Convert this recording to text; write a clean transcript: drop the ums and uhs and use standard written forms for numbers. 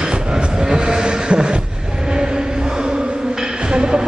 Надо.